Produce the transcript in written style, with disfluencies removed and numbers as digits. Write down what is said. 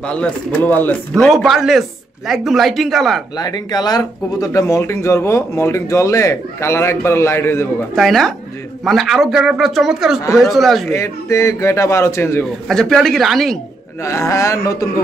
Barless, blue barless. Blue barless, একদম lighting colour. Lighting colour, কবুতরটা moulting জ্বলবো, moulting জ্বললে colour একবার light হয়ে যাবো। তাই না? মানে আরো গেটআপটা চমৎকার হয়ে চলে আসবে। এতে গেটআপ আরো চেঞ্জ হইব। আচ্ছা, পেয়ারটি কি রানিং? হ্যাঁ, নতুন।